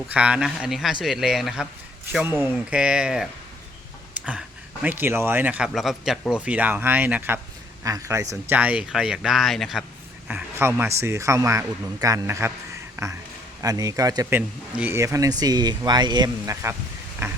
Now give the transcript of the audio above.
กค้านะ อันนี้ 51 แรงนะครับ ชั่วโมงแค่ ไม่กี่ร้อยนะครับ แล้วก็จัดโปรฟรีดาวน์ให้นะครับใครสนใจใครอยากได้นะครับ เข้ามาซื้อเข้ามาอุดหนุนกันนะครับ อันนี้ก็จะเป็น EF 14 YM นะครับ